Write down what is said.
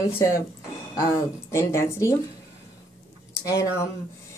To thin density, and.